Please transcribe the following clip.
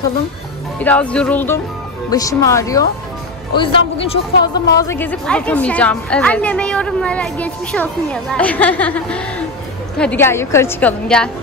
Bakalım. Biraz yoruldum. Başım ağrıyor. O yüzden bugün çok fazla mağaza gezip uzatamayacağım. Evet. Anneme yorumlara geçmiş olsun yazar. Hadi gel yukarı çıkalım, gel.